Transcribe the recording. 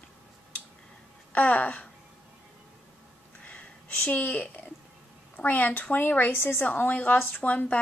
She ran 20 races and only lost one by